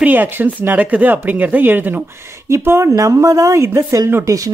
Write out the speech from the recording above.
Reactions நடக்குது அப்படிங்கிறத எழுதணும். இப்போ நம்ம தான் இந்த செல் நோட்டேஷன்.